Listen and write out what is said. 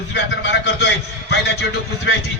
उजव्या हाताने मारा करतोय. पहिला चेंडू उजव्याची.